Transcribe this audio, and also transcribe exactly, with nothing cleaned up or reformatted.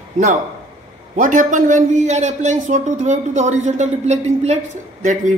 Now, what happened when we are applying sawtooth wave to the horizontal reflecting plates? That we